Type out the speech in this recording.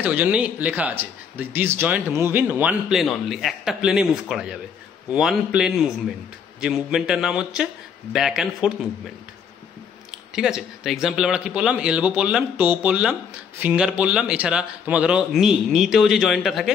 ওই জন্যই লেখা আছে this joint move in one plane only, একটা প্লেনে মুভ করা যাবে, one plane movement, যে মুভমেন্টটার নাম হচ্ছে back and fourth movement. ঠিক আছে, তো এক্সাম্পল আমরা কি পড়লাম? এলবো পড়লাম, টো পড়লাম, ফিঙ্গার পড়লাম। এছাড়া তোমার ধরো নিতেও যে জয়েন্টটা থাকে।